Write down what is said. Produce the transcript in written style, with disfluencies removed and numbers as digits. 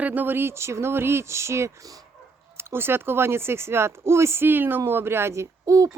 Передноворіччі, в новоріччі, у святкуванні цих свят, у весільному обряді, у